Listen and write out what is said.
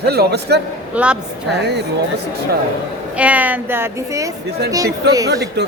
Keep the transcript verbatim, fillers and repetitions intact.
Lobster? Lobster. Hey, lobster. And uh, this is This one TikTok, no TikTok.